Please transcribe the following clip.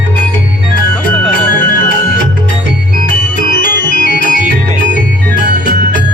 GB में.